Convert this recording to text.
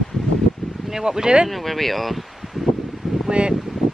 You know what we're doing? I don't know where we are. We're